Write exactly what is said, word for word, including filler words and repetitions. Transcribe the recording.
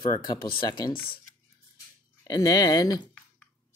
For a couple seconds. And then